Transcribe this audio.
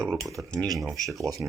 В руку так ніжно, вообще класно.